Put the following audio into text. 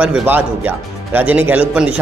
पर विवाद हो गया। राजे ने गहलोत पर निशाना।